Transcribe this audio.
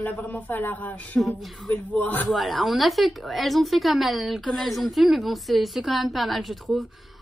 On l'a vraiment fait à l'arrache, hein, vous pouvez le voir. Voilà, elles ont fait comme elles ont pu, mais bon, c'est quand même pas mal, je trouve.